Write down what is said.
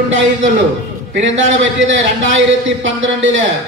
ഉണ്ടായിരുന്നുള്ളൂ. പിന്നെന്താണ് പറ്റിയത്? 2012